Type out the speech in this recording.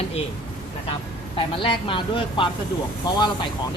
นั่นเองนะครับ แต่มันแลกมาด้วยความสะดวก เพราะว่าเราใส่ของ